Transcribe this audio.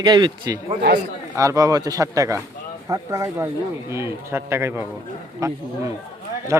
টাকাই দিচ্ছি, আর পাবো হচ্ছে 60 টাকা। 60 টাকায় পাইবো। 60 টাকাই পাবো। হুম।